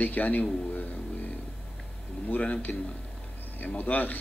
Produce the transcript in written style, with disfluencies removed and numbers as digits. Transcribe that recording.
يعني والجمهور أنا يمكن يعني الموضوع.